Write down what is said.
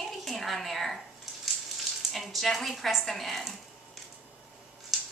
Candy cane on there and gently press them in.